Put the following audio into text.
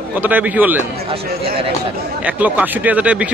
কত টাকা বিক্রি করলেন? 1,68,000 টাকা বিক্রি।